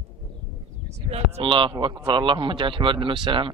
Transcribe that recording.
الله أكبر، اللهم اجعله بردا وسلاما.